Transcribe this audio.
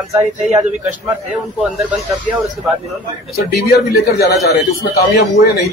कर्मचारी थे या जो भी कस्टमर थे उनको अंदर बंद कर दिया और उसके बाद में उन्होंने सर डीवीआर भी लेकर जाना चाह रहे थे, उसमें कामयाब हुए या नहीं?